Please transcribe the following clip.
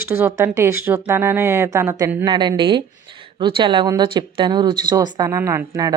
చూస్తాను, టేస్ట్ చూస్తానని తను తింటున్నాడండి. రుచి ఎలాగుందో చెప్తాను, రుచి చూస్తానని అంటున్నాడు.